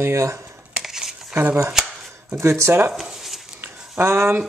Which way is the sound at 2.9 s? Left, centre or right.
Centre.